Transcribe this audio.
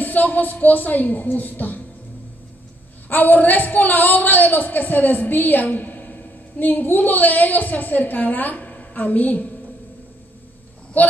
Ojos cosa injusta. Aborrezco la obra de los que se desvían. Ninguno de ellos se acercará a mí.